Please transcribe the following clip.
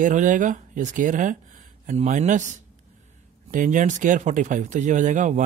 हो जाएगा, ये स्क्वायर है, and minus tangent square 45, तो ये हो जाएगा 1।